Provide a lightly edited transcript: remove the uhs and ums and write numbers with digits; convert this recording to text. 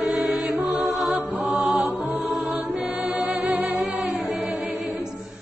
Name above all names.